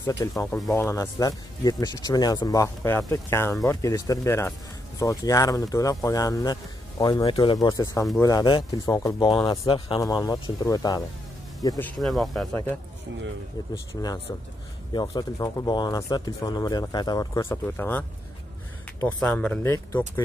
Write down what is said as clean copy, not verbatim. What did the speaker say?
Telefon qilib bog'lanasizlar. 73 million so'm baho qo'yapti, kami bor, kelishtirib berasiz. Misol uchun yarmini to'lab, qolganini oyma-oy to'lab borsangiz ham bo'ladi. Telefon qilib bog'lanasizlar, hamma ma'lumot tushuntirib o'tadi. 73 million baho qo'yapsiz aka? Shunday. 73 million so'm. Yo'qsa telefon qilib bog'lanasizlar. Telefon nomerini yana qayta bor ko'rsatib o'taman. 91lik 9.